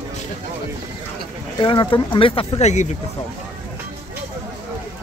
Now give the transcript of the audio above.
Eu ainda tô no começo da Feira Livre, pessoal.